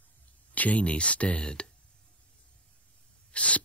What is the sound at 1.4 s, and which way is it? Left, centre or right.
Speech, centre.